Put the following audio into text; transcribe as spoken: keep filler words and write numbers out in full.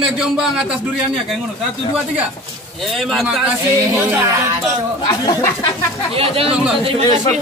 Jombang atas duriannya kayak ngono. Satu, dua, tiga. Terima kasih. Ya, jangan lupa terima kasih.